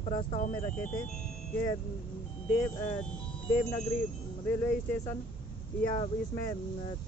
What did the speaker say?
प्रस्ताव में रखे थे कि देवनगरी रेलवे स्टेशन या इसमें।